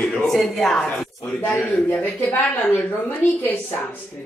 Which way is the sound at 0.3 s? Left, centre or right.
Centre.